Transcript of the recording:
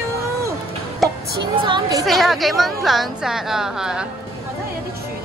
6300幾。 40幾蚊兩隻啊，係啊。或者係一啲處。